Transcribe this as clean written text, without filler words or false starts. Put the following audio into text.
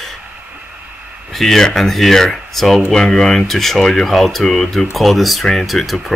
Here and here. So we're going to show you how to do CodeStream to